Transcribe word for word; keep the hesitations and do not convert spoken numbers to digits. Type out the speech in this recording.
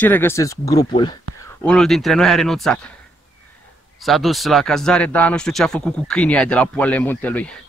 Și regăsesc grupul. Unul dintre noi a renunțat. S-a dus la cazare, dar nu știu ce a făcut cu câinii aia de la poalele muntelui.